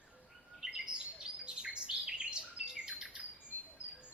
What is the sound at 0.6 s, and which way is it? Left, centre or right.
Chirp, centre.